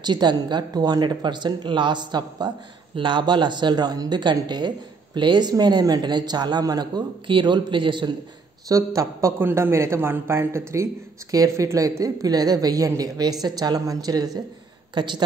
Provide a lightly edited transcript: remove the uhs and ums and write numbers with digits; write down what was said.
ఖచ్చితంగా 200% లాస్ తప్ప లాభాలు అస్సలు రావు. ఎందుకంటే ప్లేస్ మేనేజ్మెంట్ అనేది చాలా మనకు key role play చేస్తుంది. సో తప్పకుండా మీరైతే 1.3 స్క్వేర్ ఫీట్లో అయితే పిల్లలు అయితే వెయ్యండి. వేస్తే చాలా మంచి రిజల్ట్స్ ఖచ్చితంగా.